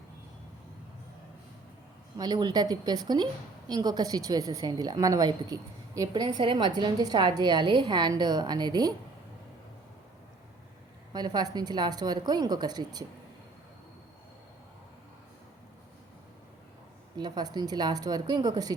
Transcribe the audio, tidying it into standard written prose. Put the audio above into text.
మళ్ళీ ఉల్టా తిప్పేసుకుని ఇంకొక స్టిచ్ వేసేసేయండి ఇలా మన వైపుకి. ఎప్పుడైనా సరే మధ్యలో నుంచి స్టార్ట్ చేయాలి హ్యాండ్ అనేది. మళ్ళీ ఫస్ట్ నుంచి లాస్ట్ వరకు ఇంకొక స్టిచ్, ఇలా ఫస్ట్ నుంచి లాస్ట్ వరకు ఇంకొక స్టిచ్.